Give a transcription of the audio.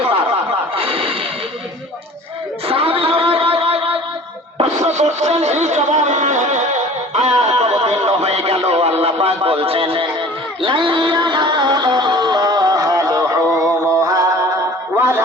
সাহাবী প্রশ্ন করছেন, এই জবাবে আয়াত অবতীর্ণ হয়ে গেল। আল্লাহ পাক বলছেন, লা ইয়ানালাল্লাহা লুহুমুহা ওয়ালা।